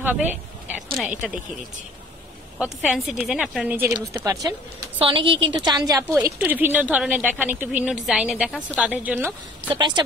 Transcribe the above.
হবে। এখন এটা দেখিয়ে দিচ্ছি, কত ফ্যান্সি ডিজাইন, আপনারা নিজেরই বুঝতে পারছেন। সো অনেকেই কিন্তু চান যে আপু একটু ভিন্ন ধরনের দেখান, একটু ভিন্ন ডিজাইনে দেখান, সো তাদের জন্য। সো প্রাইসটা।